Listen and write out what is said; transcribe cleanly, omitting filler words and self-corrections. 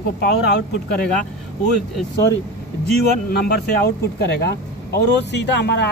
को power output करेगा, वो sorry G1 number से आउटपुट करेगा और वो सीधा हमारा।